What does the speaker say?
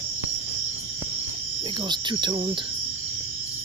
It goes two-toned.